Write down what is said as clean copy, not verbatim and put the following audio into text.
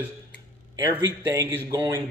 Everything is going